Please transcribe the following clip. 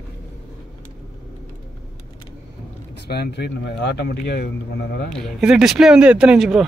Span feet நம்ம ஆட்டோமேட்டிக்காக இது வந்து பண்ணதுனால இது டிஸ்பிளே வந்து எத்தனை இன்ச்சு ப்ரோ?